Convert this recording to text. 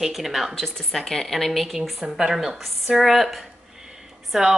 Taking them out in just a second, and I'm making some buttermilk syrup. So